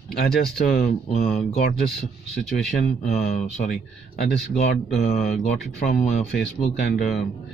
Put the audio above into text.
I just got this situation, sorry, I just got it from Facebook, and